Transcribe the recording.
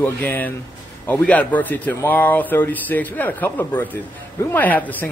Again. Oh, we got a birthday tomorrow, 36. We got a couple of birthdays. We might have to sing.